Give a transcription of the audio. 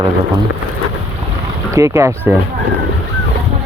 যখন কে কে আসছে?